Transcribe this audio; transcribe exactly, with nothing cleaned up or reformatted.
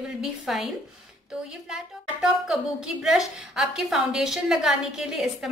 Will be fine. तो ये flat top top kabuki brush आपके फाउंडेशन लगाने के लिए इस्तेमाल।